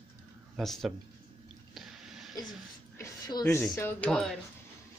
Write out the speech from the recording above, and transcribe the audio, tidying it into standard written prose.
That's the... It feels so Uzi, come on. good.